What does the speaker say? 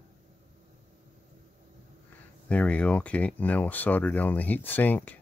There we go. Okay, now we'll solder down the heatsink.